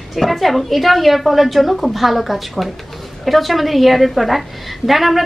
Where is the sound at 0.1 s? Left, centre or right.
Centre.